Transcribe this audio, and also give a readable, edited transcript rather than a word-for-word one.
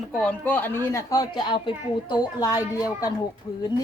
ก่อนก็อันนี้นะเขาจะเอาไปปูโต๊ะลายเดียวกันหกผืน